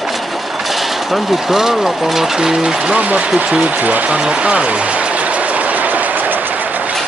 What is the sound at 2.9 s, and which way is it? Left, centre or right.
Speech, right.